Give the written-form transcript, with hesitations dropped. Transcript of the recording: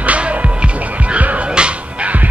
Girls for the girls.